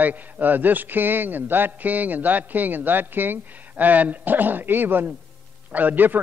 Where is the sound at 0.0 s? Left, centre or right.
Right.